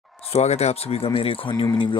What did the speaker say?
स्वागत है आप सभी का मेरे एक और new mini vlog.